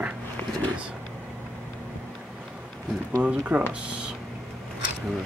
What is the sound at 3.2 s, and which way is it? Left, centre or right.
Speech, right.